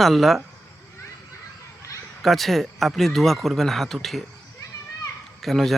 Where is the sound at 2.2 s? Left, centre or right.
Centre.